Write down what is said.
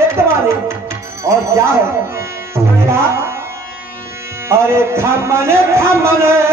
वाले और क्या है? अरे खमन खमन।